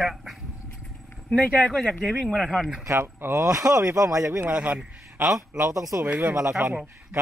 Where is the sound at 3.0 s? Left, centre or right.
Right.